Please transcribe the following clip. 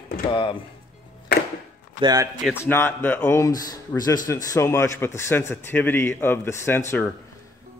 That it's not the ohms resistance so much, but the sensitivity of the sensor.